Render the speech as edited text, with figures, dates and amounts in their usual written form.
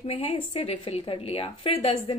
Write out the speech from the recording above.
में है, इससे रिफिल कर लिया। फिर 10 दिन।